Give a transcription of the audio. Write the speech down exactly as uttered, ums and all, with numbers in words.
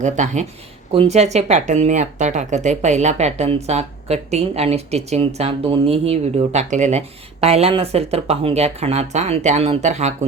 आहे. कुंच्याचे पॅटर्न मी आत्ता टाकत आहे. पहिला पॅटर्नचा कटिंग आणि स्टिचिंगचा दोन्हीही व्हिडिओ टाकलेला आहे, पाहिला नसेल तर पाहून घ्या खणाचा. आणि त्यानंतर हा.